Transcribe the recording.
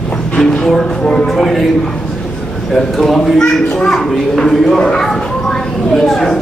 Report for training at Columbia University in New York.